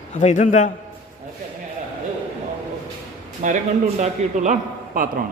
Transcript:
അപ്പോൾ ഇതെന്താ? അതൊക്കെ അങ്ങനെയാണ്. അത് മരം കൊണ്ടുണ്ടാക്കിയിട്ടുള്ള പാത്രമാണ്.